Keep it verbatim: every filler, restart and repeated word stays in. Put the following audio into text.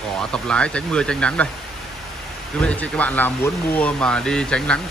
Cỏ tập lái tránh mưa tránh nắng đây. Quý vị chị các bạn là muốn mua mà đi tránh nắng.